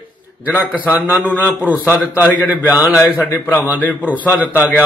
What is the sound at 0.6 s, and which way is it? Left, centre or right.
Speech, centre.